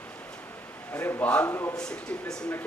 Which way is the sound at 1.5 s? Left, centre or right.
Left.